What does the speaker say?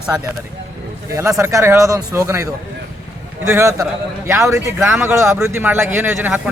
ಸಾಧ್ಯ ಅದ ರೀ. ಎಲ್ಲ ಸರ್ಕಾರ ಹೇಳೋದು ಒಂದು ಸ್ಲೋಗನ್ ಇದು. ಇದು ಹೇಳ್ತಾರೆ ಯಾವ ರೀತಿ ಗ್ರಾಮಗಳು ಅಭಿವೃದ್ಧಿ ಮಾಡ್ಲಾಕ ಏನು ಯೋಜನೆ ಹಾಕೊಂಡು.